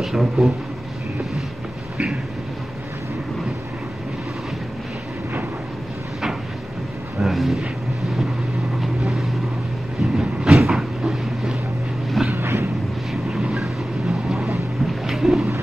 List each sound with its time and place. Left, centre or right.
0.0 s speech: centre
7.2 s a sound: centre
8.8 s vehicle: centre
10.1 s train: centre
12.3 s vehicle: right
13.1 s vehicle: centre
15.0 s a sound: centre